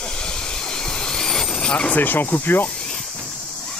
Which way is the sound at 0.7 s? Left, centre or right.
Centre.